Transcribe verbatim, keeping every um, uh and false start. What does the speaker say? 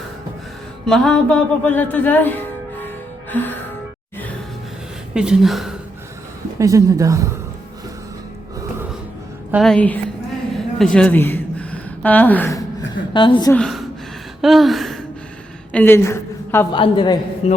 Mahaba pa pala to, Day. Ito na. Ito na daw. Hi. Sorry. Ah. Ah, so, ah. And then, have Andre. No.